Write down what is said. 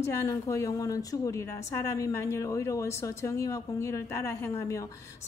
범죄하는 그 영혼은 죽으리라. 사람이 만일 의로워서 정의와 공의를 따라 행하며.